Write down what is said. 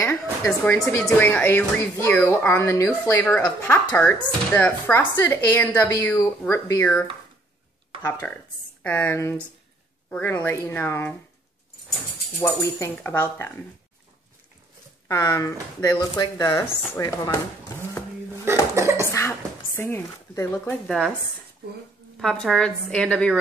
Is going to be doing a review on the new flavor of Pop-Tarts, the Frosted A&W Root Beer Pop-Tarts. And we're going to let you know what we think about them. They look like this. Wait, hold on. Stop singing. They look like this. Pop-Tarts, A&W.